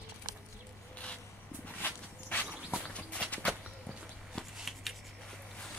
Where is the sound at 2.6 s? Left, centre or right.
Centre.